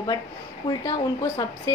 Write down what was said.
But उल्टा उनको सबसे।